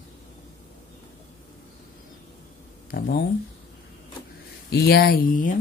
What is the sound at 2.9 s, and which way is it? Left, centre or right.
Speech, left.